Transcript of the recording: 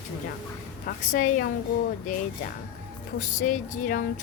2장, 박사의 연고 4장, 보스의 지령.